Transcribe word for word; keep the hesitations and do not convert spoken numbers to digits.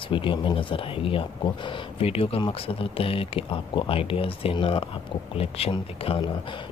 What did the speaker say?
Video में नज़र आएगी आपको। वीडियो का मकसद होता है कि आपको आइडियाज़ देना, आपको कलेक्शन दिखाना।